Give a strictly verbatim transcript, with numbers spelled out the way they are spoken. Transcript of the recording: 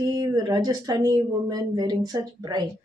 The Rajasthani women wearing such bright.